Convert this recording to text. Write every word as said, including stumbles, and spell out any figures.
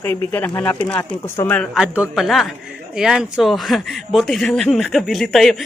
Kaibigan, ang hanapin ng ating customer, adult pala. Ayan, so buti na lang nakabili tayo.